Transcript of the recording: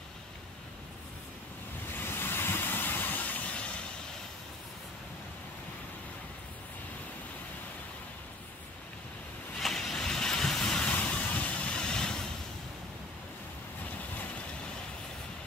(no speech)